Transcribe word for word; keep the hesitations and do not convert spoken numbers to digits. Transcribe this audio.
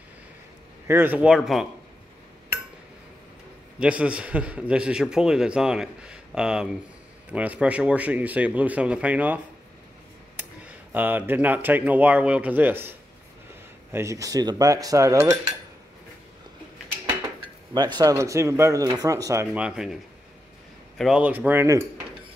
Here's the water pump. This is this is your pulley that's on it. Um, when I was pressure washing, you see it blew some of the paint off. Uh, did not take no wire wheel to this. As you can see, the back side of it. Back side looks even better than the front side, in my opinion. It all looks brand new.